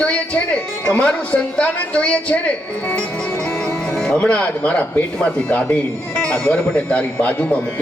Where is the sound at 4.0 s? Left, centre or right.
Centre.